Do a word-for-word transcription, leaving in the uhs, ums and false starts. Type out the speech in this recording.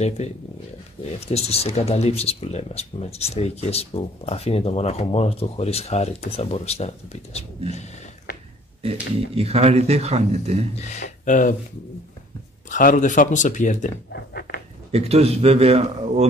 Βλέπει αυτές τις εγκαταλείψεις που λέμε, ας πούμε, τις θεϊκές που αφήνει τον μοναχό μόνο του χωρίς χάρη, τι θα μπορούσατε να του πείτε, ας πούμε; Ε, η, η χάρη δεν χάνεται. Uh, harul de fapt nu se pierde. Εκτός βέβαια.